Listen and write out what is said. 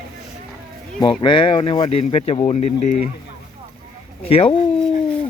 บอกแล้วนี่ว่าดินเพชรบูรณ์ดินดี เขียว